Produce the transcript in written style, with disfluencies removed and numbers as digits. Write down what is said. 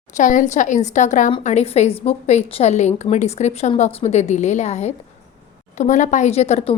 चॅनलच्या इंस्टाग्राम आणि Facebook पेजच्या link मी description बॉक्समध्ये दिलेल्या आहेत. तुम्हाला पाहिजे तर तुम्ही.